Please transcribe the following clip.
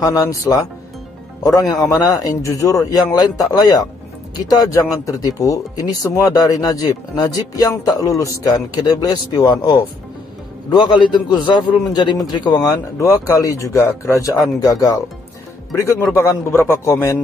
Hanans lah, orang yang amanah, yang jujur, yang lain tak layak. Kita jangan tertipu, ini semua dari Najib. Najib yang tak luluskan KWSP one off. Dua kali Tengku Zafrul menjadi Menteri Kewangan, dua kali juga kerajaan gagal. Berikut merupakan beberapa komen.